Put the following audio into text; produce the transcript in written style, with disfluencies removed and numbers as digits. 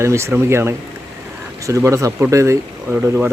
വിശ്രമിക്കുകയാണ്. പക്ഷെ ഒരുപാട് സപ്പോർട്ട് ചെയ്ത് അവരോട് ഒരുപാട്.